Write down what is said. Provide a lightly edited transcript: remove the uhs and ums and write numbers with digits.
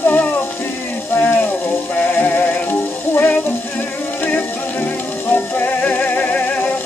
Of peace and romance, where the tulip blooms so fair.